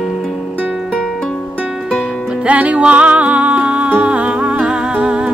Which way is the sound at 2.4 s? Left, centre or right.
Right.